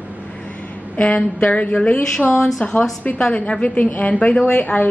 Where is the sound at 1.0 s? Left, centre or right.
Left.